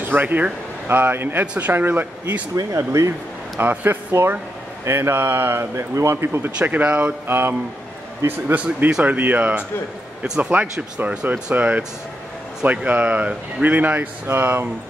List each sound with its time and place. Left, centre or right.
0.0 s speech: right
1.4 s speech: right
2.5 s speech: right
3.7 s speech: right
6.6 s speech: right
7.2 s speech: right
8.5 s speech: right
10.2 s speech: centre
14.2 s speech: right